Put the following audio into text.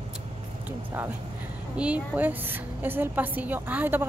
Quién sabe. Y pues ese es el pasillo. Ay, está.